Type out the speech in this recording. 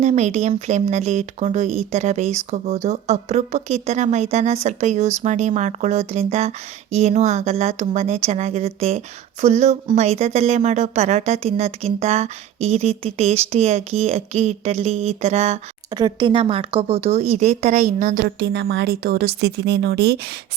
Medium ಫ್ಲೇಮ್ನಲ್ಲಿ ಇಟ್ಕೊಂಡು ಈ ಥರ ಬೇಯಿಸ್ಕೋಬೋದು. ಅಪರೂಪಕ್ಕೆ ಈ ಥರ ಮೈದಾನ ಸ್ವಲ್ಪ ಯೂಸ್ ಮಾಡಿ ಮಾಡ್ಕೊಳ್ಳೋದ್ರಿಂದ ಏನೂ ಆಗಲ್ಲ, ತುಂಬಾ ಚೆನ್ನಾಗಿರುತ್ತೆ. ಫುಲ್ಲು ಮೈದಾದಲ್ಲೇ ಮಾಡೋ ಪರೋಟ ತಿನ್ನೋದಕ್ಕಿಂತ ಈ ರೀತಿ ಟೇಸ್ಟಿಯಾಗಿ ಅಕ್ಕಿ ಹಿಟ್ಟಲ್ಲಿ ಈ ಥರ ರೊಟ್ಟಿನ ಮಾಡ್ಕೋಬೋದು. ಇದೇ ಥರ ಇನ್ನೊಂದು ರೊಟ್ಟಿನ ಮಾಡಿ ತೋರಿಸ್ತಿದ್ದೀನಿ ನೋಡಿ.